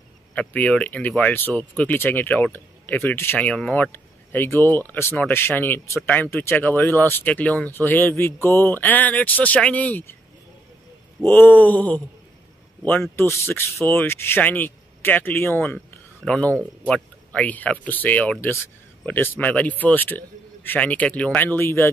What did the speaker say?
appeared in the wild, so quickly checking it out if it's shiny or not. Here you go, it's not a shiny. So time to check our very last Kecleon. So here we go, and it's a shiny. Whoa, 1264 shiny Kecleon. I don't know what I have to say about this, but it's my very first shiny Kecleon. Finally, we are